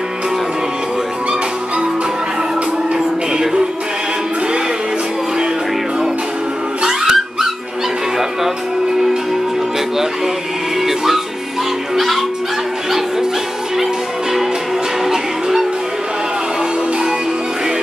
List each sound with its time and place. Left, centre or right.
6.8 s music: centre
10.8 s music: centre